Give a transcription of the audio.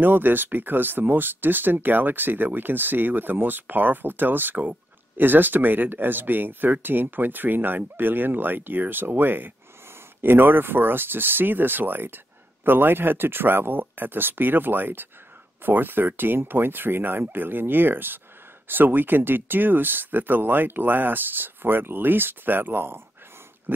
Know this because the most distant galaxy that we can see with the most powerful telescope is estimated as being 13.39 billion light years away. In order for us to see this light, the light had to travel at the speed of light for 13.39 billion years. So we can deduce that the light lasts for at least that long.